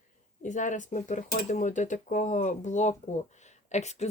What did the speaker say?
І зараз ми переходимо до такого блоку.